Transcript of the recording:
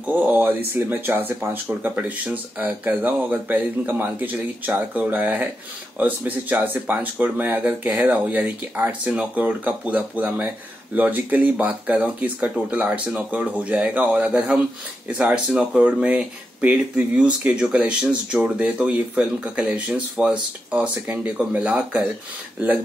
को, और इसलिए मैं 4 से 5 करोड़ का प्रेडिक्शंस कर रहा हूँ। अगर पहले दिन का मान के चले कि 4 करोड़ आया है और उसमें से 4 से 5 करोड़ मैं अगर कह रहा हूँ, यानी कि 8 से 9 करोड़ का पूरा पूरा मैं लॉजिकली बात कर रहा हूँ कि इसका टोटल 8 से 9 करोड़ हो जाएगा। और अगर हम इस 8 से 9 करोड़ में पेड प्रीव्यूज के जो कलेक्शंस जोड़ दे तो ये फिल्म का कलेक्शंस फर्स्ट और सेकेंड डे को मिलाकर लगभग।